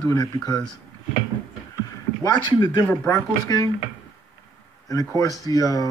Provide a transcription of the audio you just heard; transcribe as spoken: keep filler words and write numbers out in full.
Doing that because watching the Denver Broncos game, and of course the uh,